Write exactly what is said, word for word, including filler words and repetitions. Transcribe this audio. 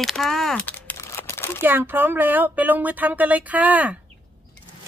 ค่ะ ทุกอย่างพร้อมแล้วไปลงมือทำกันเลยค่ะ